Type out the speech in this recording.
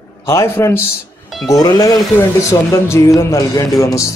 Hi friends, ഗൊറില്ലകൾക്ക് വേണ്ടി സ്വന്തം ജീവിതം നൽകേണ്ടി വന്ന.